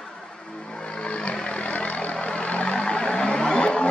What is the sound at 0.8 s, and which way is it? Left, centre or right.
Vehicle, left.